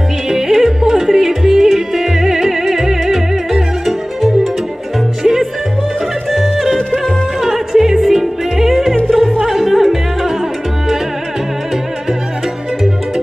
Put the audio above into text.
Fie potrivite și să pot arăta ce simt pentru fata mea, mă.